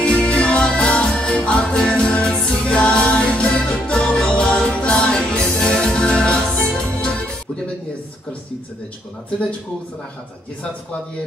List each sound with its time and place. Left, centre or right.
0.0 s music: centre